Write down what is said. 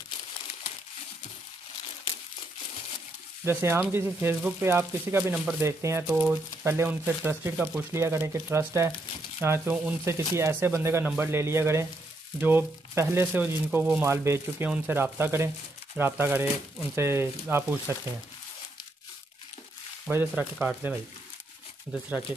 जैसे हम किसी फेसबुक पे आप किसी का भी नंबर देखते हैं तो पहले उनसे ट्रस्टेड का पूछ लिया करें कि ट्रस्ट है, तो उनसे किसी ऐसे बंदे का नंबर ले लिया करें जो पहले से जिनको वो माल बेच चुके हैं, उनसे राब्ता करें, उनसे आप पूछ सकते हैं। भाई इधर रख के काट दें भाई, इधर रख के।